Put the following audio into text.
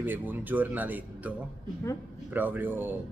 Scrivevo un giornaletto, proprio.